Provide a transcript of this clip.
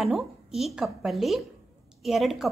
ನಾನು ಈ ಕಪ್ಪಲ್ಲಿ 2 ಕಪ್.